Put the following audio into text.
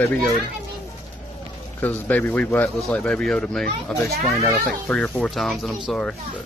Baby Yoda. Because Baby Weeblak looks like Baby Yoda to me. I've explained that I think 3 or 4 times, and I'm sorry. But.